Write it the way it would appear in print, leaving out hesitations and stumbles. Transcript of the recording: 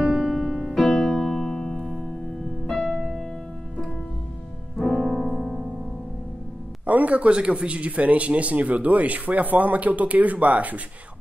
A única coisa que eu fiz de diferente nesse nível 2 foi a forma que eu toquei os baixos.